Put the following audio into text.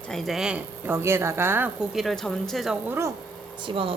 자, 이제 여기에다가 고기를 전체적으로 집어넣어.